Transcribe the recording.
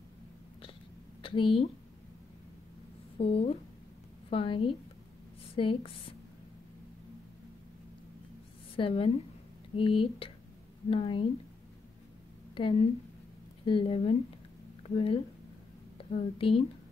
3, 4, 5, 6, 7, 8, 9, 10, 11, 12, 13.